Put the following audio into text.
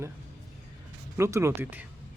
নতুন অতিথি।